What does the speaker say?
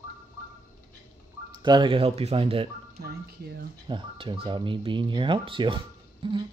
Glad I could help you find it. Thank you. Turns out me being here helps you.